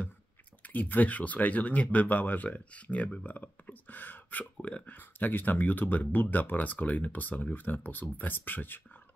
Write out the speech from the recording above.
I wyszło, słuchajcie, no niebywała rzecz, niebywała po prostu. W szoku. Jakiś tam youtuber Budda po raz kolejny postanowił w ten sposób wesprzeć.